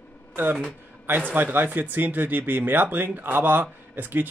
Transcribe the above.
1, 2, 3, 4 Zehntel dB mehr bringt, aber es geht